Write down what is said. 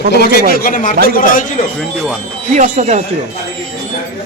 তোমাকে কি ওখানে মারধর করা হয়েছিল? 21। কি অত্যাচার হচ্ছিল?